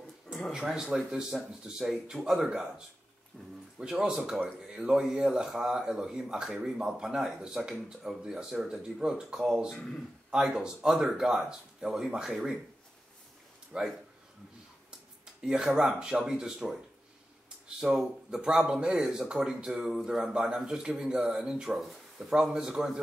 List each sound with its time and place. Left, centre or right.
0.5 s speech: centre
3.4 s speech: centre
3.8 s speech: centre
13.7 s a man's voice: centre
15.2 s speech: centre